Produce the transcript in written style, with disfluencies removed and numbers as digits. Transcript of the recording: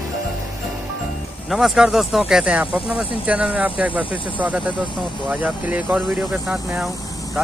नमस्कार दोस्तों, कहते हैं आप अपना मशीन चैनल में आपका एक बार फिर से स्वागत है दोस्तों। तो आज आपके लिए एक और वीडियो के साथ मैं आया हूँ।